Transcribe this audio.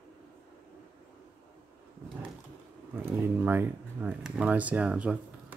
Nhìn máy này, Malaysia sản xuất.